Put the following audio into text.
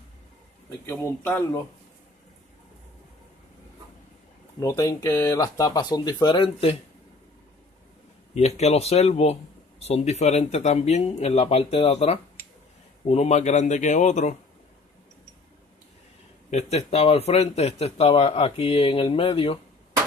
Hay que montarlo. Noten que las tapas son diferentes. Y es que los servos son diferentes también en la parte de atrás. Uno más grande que otro. Este estaba al frente, este estaba aquí en el medio.